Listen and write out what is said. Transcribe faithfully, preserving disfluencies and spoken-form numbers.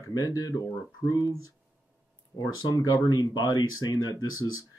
Recommended or approved, or some governing body saying that this is